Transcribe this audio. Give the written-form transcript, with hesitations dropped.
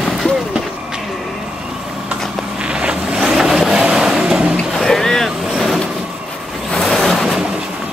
There it is.